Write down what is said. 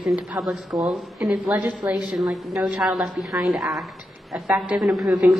Into public schools, and is legislation like the No Child Left Behind Act effective in improving